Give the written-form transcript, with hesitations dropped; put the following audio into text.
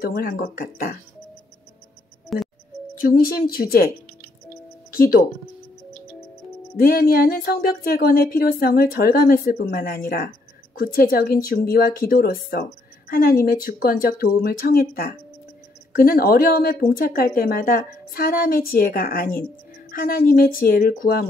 활동을 한 것 같다. 중심 주제, 기도. 느헤미야는 성벽 재건의 필요성을 절감했을 뿐만 아니라 구체적인 준비와 기도로서 하나님의 주권적 도움을 청했다. 그는 어려움에 봉착할 때마다 사람의 지혜가 아닌 하나님의 지혜를 구함.